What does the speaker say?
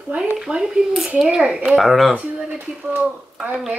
Why do people care if I don't know. Two other people are married?